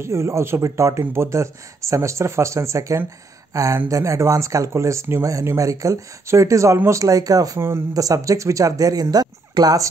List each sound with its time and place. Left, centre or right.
0.0 s speech: right